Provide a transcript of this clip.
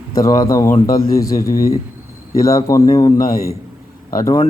తర్వాత వంటలు చేసేటివి, ఇలా కొన్ని ఉన్నాయి. అటువంటి.